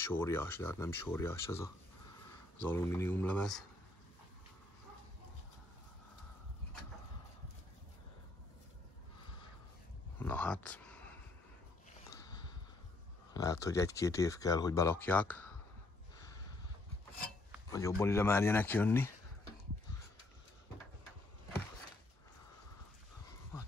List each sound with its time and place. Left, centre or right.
0.0 s speech: centre
10.1 s a sound: centre
13.3 s speech: centre
17.6 s speech: centre